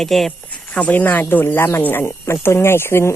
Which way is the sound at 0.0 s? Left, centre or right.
Centre.